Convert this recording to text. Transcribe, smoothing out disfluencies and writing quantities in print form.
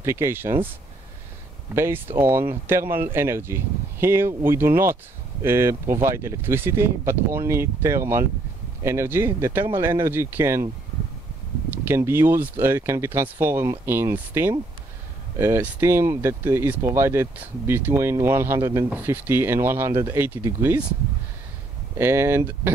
Applications based on thermal energy. Here we do not provide electricity, but only thermal energy. The thermal energy can be used, can be transformed in steam. Steam that is provided between 150 and 180 degrees, and